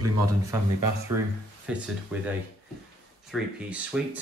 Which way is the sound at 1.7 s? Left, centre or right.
Centre.